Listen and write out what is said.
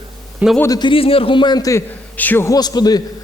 Наводити різні аргументи, що, Господи,